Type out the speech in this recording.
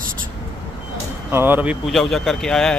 और अभी पूजा वूजा करके आया है।